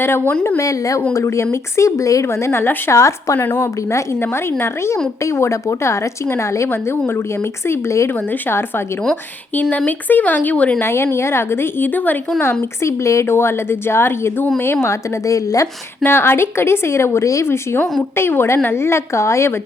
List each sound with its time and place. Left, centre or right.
0.0 s a woman's voice: left
0.6 s a woman's voice: left
1.1 s a woman's voice: left
2.2 s a woman's voice: left
4.6 s a woman's voice: left
7.7 s a woman's voice: left
8.3 s a woman's voice: left
9.6 s speech: left
10.8 s a woman's voice: left
12.8 s a woman's voice: left
13.3 s a woman's voice: left
15.3 s a woman's voice: left
16.0 s a woman's voice: left
17.4 s a woman's voice: left